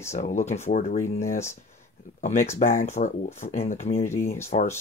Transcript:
So looking forward to reading this. A mixed bag for in the community as far as